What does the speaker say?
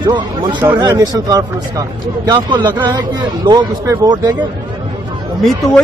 जो मंशूर है national conference का, क्या आपको लग रहा है कि लोग उस पर वोट देंगे? उम्मीद तो वही।